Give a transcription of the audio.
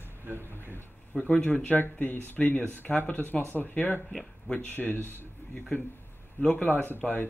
Yeah, okay. We're going to inject the splenius capitis muscle here, which is, you can localize it by